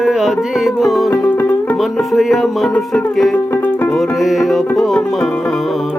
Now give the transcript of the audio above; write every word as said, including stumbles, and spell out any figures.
আজীবন, মানুষ হইয়া মানুষকে করে অপমান।